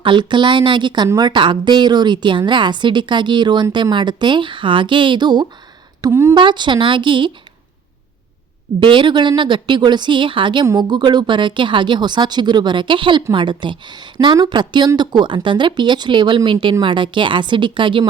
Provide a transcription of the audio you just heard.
Alkaline ಆಗಿ convert ಆಗದೇ ಇರೋ ರೀತಿ, ಅಂದರೆ ಆ್ಯಸಿಡಿಕ್ ಆಗಿ ಇರುವಂತೆ ಮಾಡುತ್ತೆ. ಹಾಗೆ ಇದು ತುಂಬ ಚೆನ್ನಾಗಿ ಬೇರುಗಳನ್ನು ಗಟ್ಟಿಗೊಳಿಸಿ ಹಾಗೆ ಮೊಗ್ಗುಗಳು ಬರೋಕ್ಕೆ, ಹಾಗೆ ಹೊಸ ಚಿಗುರು ಬರೋಕ್ಕೆ ಹೆಲ್ಪ್ ಮಾಡುತ್ತೆ. ನಾನು ಪ್ರತಿಯೊಂದಕ್ಕೂ ಅಂತಂದರೆ pH level maintain ಮಾಡೋಕ್ಕೆ, ಆ್ಯಸಿಡಿಕ್ ಆಗಿ.